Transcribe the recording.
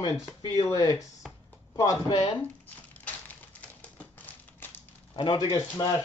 Felix Potvin. I don't think I smashed.